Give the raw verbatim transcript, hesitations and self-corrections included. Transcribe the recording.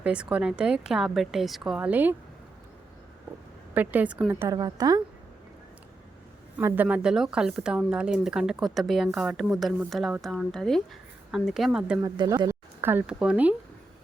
వేసుకొని అయితే క్యాప్ పెట్టేసుకోవాలి. పెట్టేసుకున్న తర్వాత మధ్య మధ్యలో కలుపుతూ ఉండాలి, ఎందుకంటే కొత్త బియ్యం కాబట్టి ముద్దలు ముద్దలు అవుతూ ఉంటుంది. అందుకే మధ్య మధ్యలో కలుపుకొని.